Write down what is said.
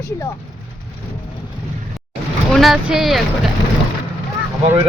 Una se ya kure.